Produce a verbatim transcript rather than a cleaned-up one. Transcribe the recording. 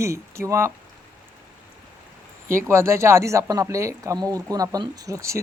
किंवा एक वाजल्याच्या आधीच आपण आपले कामं उरकून आपण सुरक्षित.